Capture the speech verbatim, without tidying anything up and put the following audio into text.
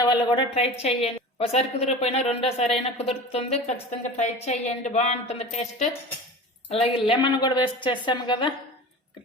వాళ్ళు కూడా ట్రై చేయండి. ఒకసారి కుదిరిపోయినా రెండోసారి అయినా కుదురుతుంది. ఖచ్చితంగా ట్రై చేయండి, బాగుంటుంది టేస్ట్. అలాగే లెమన్ కూడా వేస్ట్ చేసాము కదా.